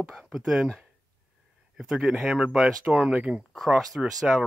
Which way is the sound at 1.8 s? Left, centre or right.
Centre.